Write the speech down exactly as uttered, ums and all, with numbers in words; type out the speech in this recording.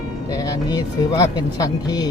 แต่อันนี้ถือว่าเป็นชั้นที่